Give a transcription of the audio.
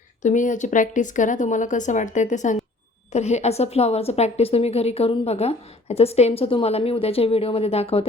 तुम्ही याची प्रॅक्टिस करा, तुम्हाला कसं वाटतंय ते सांगा. तर हे असं फ्लॉवरचं प्रॅक्टिस तुम्ही घरी करून बघा. ह्याचं स्टेमचं तुम्हाला मी उद्याच्या व्हिडिओमध्ये दाखवते.